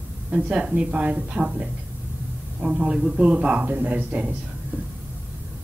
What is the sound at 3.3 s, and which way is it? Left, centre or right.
Speech, right.